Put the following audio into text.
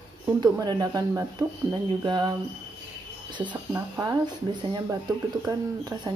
Untuk meredakan batuk dan juga sesak nafas, biasanya batuk itu kan rasanya.